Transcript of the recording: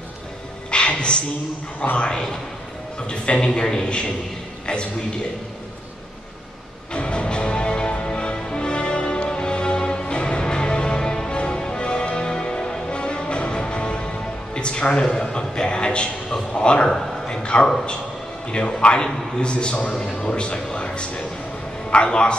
Had the same pride of defending their nation as we did. It's kind of a badge of honor and courage. You know, I didn't lose this arm in a motorcycle accident. I lost